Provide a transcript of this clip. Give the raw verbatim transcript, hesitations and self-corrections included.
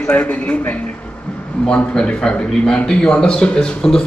Five degree magnetic. one twenty-five degree magnetic. You understood is from the